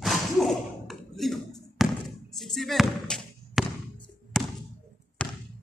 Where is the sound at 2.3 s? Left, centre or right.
Centre.